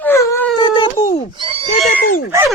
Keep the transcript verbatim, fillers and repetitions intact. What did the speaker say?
Ти де був? Ти де був?